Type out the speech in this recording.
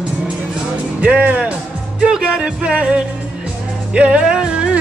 Yeah, you got it bad. Yeah.